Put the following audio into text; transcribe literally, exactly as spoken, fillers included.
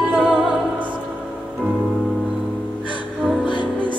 Lost. Oh, when we